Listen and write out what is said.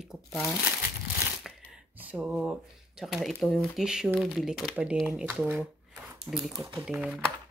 Ko pa. So, tsaka ito yung tissue, bili ko pa din. Ito, bili ko pa din.